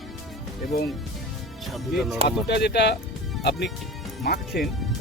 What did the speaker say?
এবং যে ছাতুটা যেটা আপনি মাখছেন।